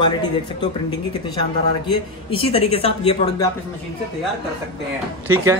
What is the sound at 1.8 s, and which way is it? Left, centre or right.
A man's voice, centre.